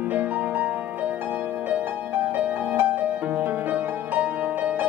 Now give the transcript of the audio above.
(no speech)